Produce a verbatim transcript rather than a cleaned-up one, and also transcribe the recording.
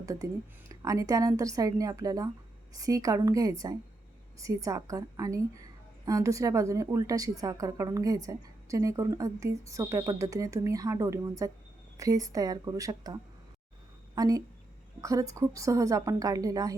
पद्धतीने. आणि त्यानंतर साईडने आपल्याला सी काढून घ्यायचा आहे, सीचा आकार, आणि दुसऱ्या बाजूने उलटा सीचा आकार काढून घ्यायचा आहे, जेणेकरून अगदी सोप्या पद्धतीने तुम्ही हा डोरेमॉनचा फेस तयार करू शकता. आणि खरंच खूप सहज आपण काढलेला आहे.